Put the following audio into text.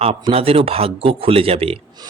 আপনাদেরও ভাগ্য খুলে যাবে।